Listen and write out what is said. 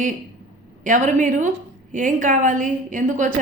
ఎవరు మీరు? ఏం కావాలి? ఎందుకు వచ్చారు?